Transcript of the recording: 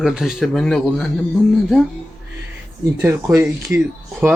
Arkadaşlar ben de kullandım bunu da. Intel Core 2 Quad.